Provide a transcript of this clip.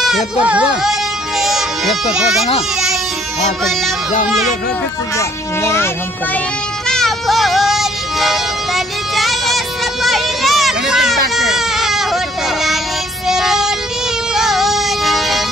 Save कर हुआ, save कर हुआ गाना। हाँ तो जा हम लोग फिर तू जा। नहीं हम कर।